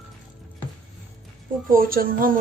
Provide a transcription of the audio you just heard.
Bu poğaçanın hamuru.